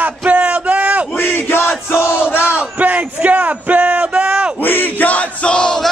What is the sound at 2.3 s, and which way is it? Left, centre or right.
Battle cry, left.